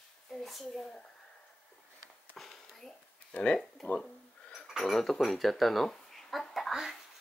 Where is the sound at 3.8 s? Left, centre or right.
Left.